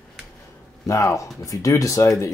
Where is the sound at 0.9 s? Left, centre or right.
Left.